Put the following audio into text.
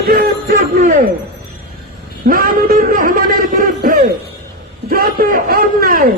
উদ্যোগ নিয়ে মাহমুদুর রহমানের বিরুদ্ধে যত অন্যায়।